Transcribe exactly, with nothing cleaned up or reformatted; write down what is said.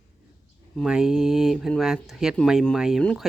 ใหม่เพิ่นว่าเฮ็ดใหม่ๆมันค่อย